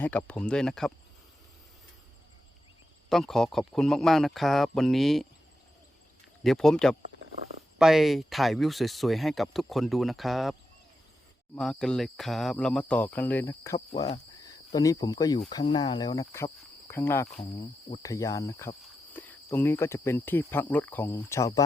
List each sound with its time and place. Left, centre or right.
0.0 s speech: centre
3.1 s speech: centre
6.4 s speech: centre
11.5 s speech: centre
17.6 s speech: left